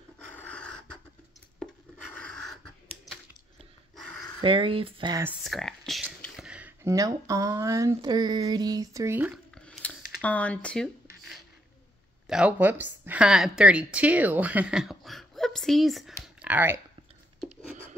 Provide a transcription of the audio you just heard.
Very fast scratch. No on 33. On 2. Oh, whoops. 32. Whoopsies. All right.